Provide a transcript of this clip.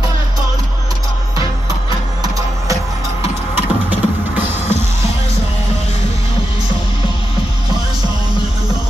(no speech)